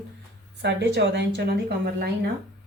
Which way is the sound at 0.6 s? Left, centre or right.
Right.